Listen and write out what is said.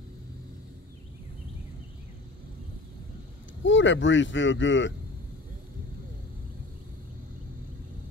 Ooh, that breeze feel good.